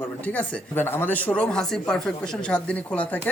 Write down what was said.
পারবেন, ঠিক আছে? আমাদের showroom Hasib perfect fashion 7 দিনই খোলা থাকে।